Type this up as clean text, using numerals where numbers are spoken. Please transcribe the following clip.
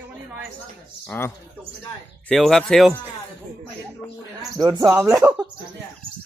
เอา เซลครับเซล โดนสอบแล้ว